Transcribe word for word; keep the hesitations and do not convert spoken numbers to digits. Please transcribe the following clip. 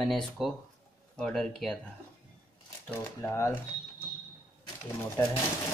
मैंने इसको ऑर्डर किया था। तो फ़िलहाल ये मोटर है।